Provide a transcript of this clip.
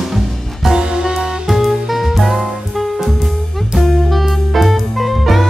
(no speech)